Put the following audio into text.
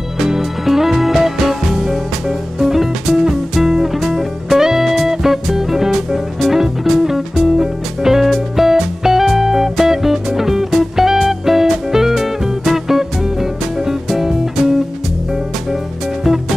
(no speech)